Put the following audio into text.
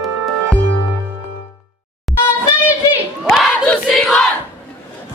Saluti! 1, 2, 3, 1.